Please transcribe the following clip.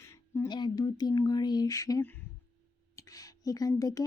1 2 3 ঘরে এসে এখান থেকে।